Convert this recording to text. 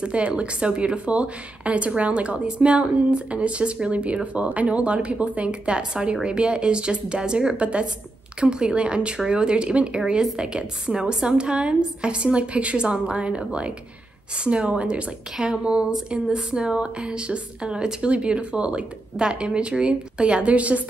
It looks so beautiful, and it's around like all these mountains, and it's just really beautiful. I know a lot of people think that Saudi Arabia is just desert, but that's completely untrue. There's even areas that get snow sometimes. I've seen like pictures online of like snow, and there's like camels in the snow, and it's just, I don't know, it's really beautiful, like that imagery. But yeah, there's just